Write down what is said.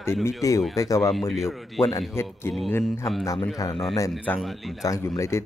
တေမီးတႄႉယူႇ ၵူၺ်းၵႃႈဝႃႈ မိူဝ်ႈလဵဝ် ၵူၼ်းဢၼ်ႁဵတ်းၵိၼ်ငိုၼ်းႁမ်ႉၼမ်ၼၼ်ႉၶႃႈၼေႃႈ။ ၼႆႉဢမ်ႇၸၢင်ႈယုမ်ႇလႆႈတႄႉ